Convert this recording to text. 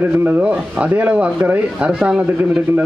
இருக்கின்றதோ அதே அளவு அக்கறை அரசாங்கத்துக்கும் இருக்கின்றது.